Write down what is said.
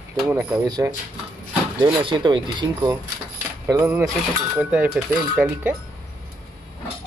Tengo una cabeza de una 125, perdón, una 150 FT Italika.